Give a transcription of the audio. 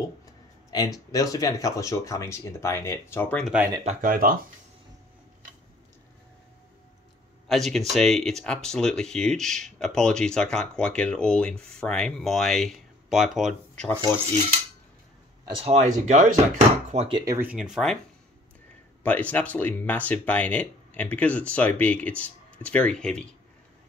And they also found a couple of shortcomings in the bayonet. So I'll bring the bayonet back over. As you can see, it's absolutely huge. Apologies, I can't quite get it all in frame. My bipod, tripod is as high as it goes. I can't quite get everything in frame. But it's an absolutely massive bayonet, and because it's so big, it's very heavy.